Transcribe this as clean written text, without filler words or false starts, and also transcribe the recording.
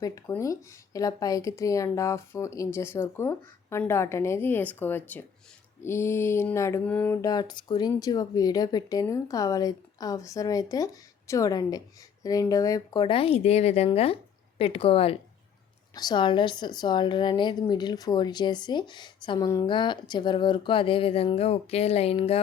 పెట్టుకుని ఇలా పైకి 3.5 ఇంచెస్ వరకు మనం డాట్ అనేది వేసుకోవచ్చు. ఈ నడుము డాట్స్ గురించి ఒక వీడియో పెట్టాను, కావాలి అవసరమైతే చూడండి. రెండో వైపు కూడా ఇదే విధంగా పెట్టుకోవాలి. షోల్డర్ అనేది మిడిల్ ఫోల్డ్ చేసి సమంగా చివరి వరకు అదే విధంగా ఒకే లైన్గా.